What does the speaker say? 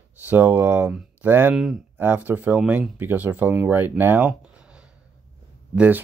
So then after filming, because they're filming right now, this